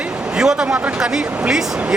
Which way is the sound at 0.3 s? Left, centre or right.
Centre.